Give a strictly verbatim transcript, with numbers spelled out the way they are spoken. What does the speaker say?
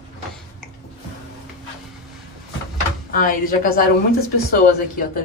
Ah, eles já casaram muitas pessoas aqui, ó, tá?